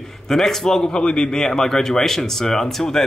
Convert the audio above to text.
The next vlog will probably be me at my graduation, so until then,